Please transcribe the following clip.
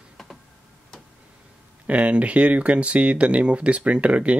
And here you can see the name of this printer again.